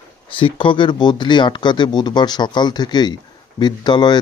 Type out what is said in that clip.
শিক্ষকের বদলি আটকাতে বুধবার সকাল থেকেই বিদ্যালয়ে।